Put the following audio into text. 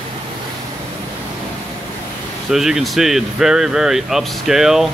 So as you can see, it's very, very upscale.